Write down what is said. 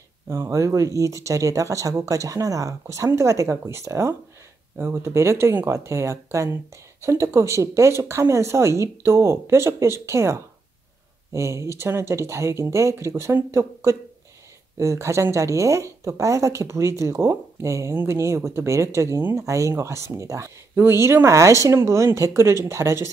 얼굴 2두짜리에다가 자구까지 하나 나와갖고 3두가 돼갖고 있어요. 이것도 매력적인 것 같아요. 약간 손톱끝이 빼죽하면서 잎도 뾰족뾰족해요. 예, 2,000원짜리 다육인데, 그리고 손톱 끝 가장자리에 또 빨갛게 물이 들고, 네, 은근히 이것도 매력적인 아이인 것 같습니다. 요 이름 아시는 분 댓글을 좀 달아주세요.